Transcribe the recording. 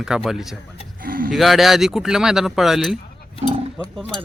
कबालीच्या. ही गाडी आधी कुठल्या मैदानात पळालेली? भरपूर.